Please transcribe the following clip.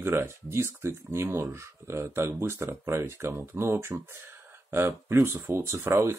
Играть. Диск ты не можешь так быстро отправить кому-то. Ну, в общем, плюсов у цифровых.